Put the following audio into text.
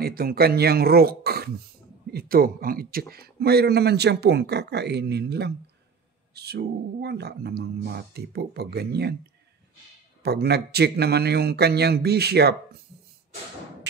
Itong kanyang rook. Ito ang i-check. Mayroon naman siyang pawn, kakainin lang. So, wala namang mate po pag ganyan. Pag nag-check naman yung kanyang bishop,